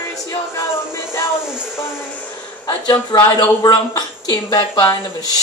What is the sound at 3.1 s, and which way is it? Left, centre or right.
Speech, left.